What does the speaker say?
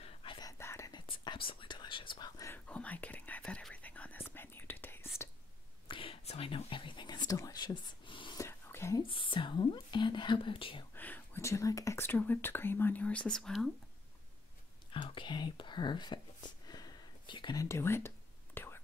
I've had that and it's absolutely delicious. Well, who am I kidding? I've had everything on this menu to taste. So I know everything is delicious. Okay, so, and how about you? Would you like extra whipped cream on yours as well? Okay, perfect. If you're going to do it, do it.